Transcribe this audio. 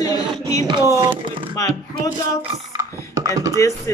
You people with my products, and this